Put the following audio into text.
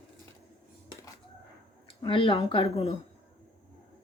আর লঙ্কার গুঁড়ো।